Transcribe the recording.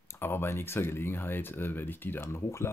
Aber bei nächster Gelegenheit werde ich die dann hochladen.